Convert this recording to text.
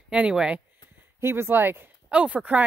Anyway, he was like, oh, for crying